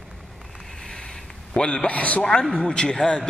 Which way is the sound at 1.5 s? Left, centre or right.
Left.